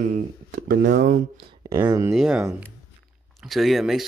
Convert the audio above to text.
Below, and yeah. So yeah, make